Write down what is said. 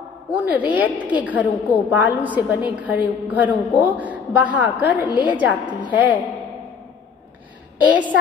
उन रेत के घरों को, बालू से बने घरों को बहा कर ले जाती है। ऐसा।